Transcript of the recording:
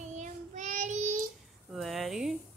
I am ready. Ready?